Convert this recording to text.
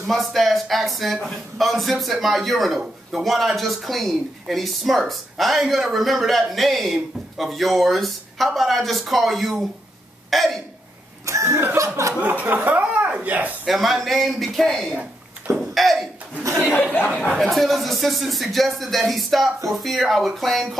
Mustache accent unzips at my urinal, the one I just cleaned, and he smirks. I ain't gonna remember that name of yours. How about I just call you Eddie? Yes. And my name became Eddie. Until his assistant suggested that he stop for fear I would claim